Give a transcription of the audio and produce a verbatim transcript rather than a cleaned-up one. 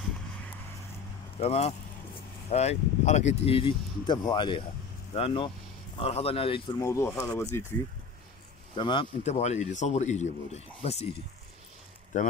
تمام. هاي حركة ايدي انتبهوا عليها، لأنه ما راح أضل أعيد في الموضوع هذا وازيد فيه. تمام، انتبهوا على ايدي، صور ايدي يا أبو عدي، بس ايدي. تمام.